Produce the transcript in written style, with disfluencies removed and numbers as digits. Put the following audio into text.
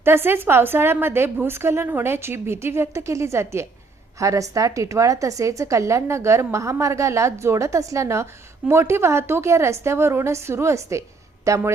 तसेच पावसाळ्यामध्ये भूस्खलन होण्याची भीती व्यक्त केली जाते. हा रस्ता टिटवाळा तसेच कल्याणनगर महामार्गाला जोडत असल्यानं मोठी वाहतूक या रस्त्यावरून सुरू असते. त्यामुळे.